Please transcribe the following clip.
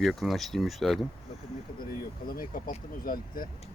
Yakınlaştırayım üstadım. Bakın ne kadar eğiyor. Kalamayı kapattım özellikle.